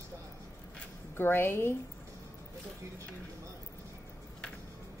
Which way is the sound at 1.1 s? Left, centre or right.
Left.